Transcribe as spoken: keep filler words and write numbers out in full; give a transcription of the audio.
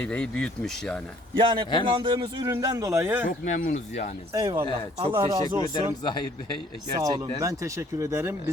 Meyveyi büyütmüş yani. Yani Hem- kullandığımız üründen dolayı Çok memnunuz yani. Eyvallah. Evet, çok Allah razı olsun. teşekkür ederim Zahir Bey. Gerçekten. Sağ olun. Ben teşekkür ederim.